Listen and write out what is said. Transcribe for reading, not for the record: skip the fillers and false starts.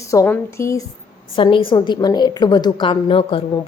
સોમથી શનિ સુધી મને એટલું બધું કામ ન કરવું.